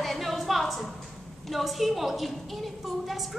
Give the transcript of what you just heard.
That knows Walter knows he won't eat any food that's